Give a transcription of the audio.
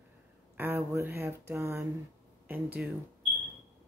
I would have done and do.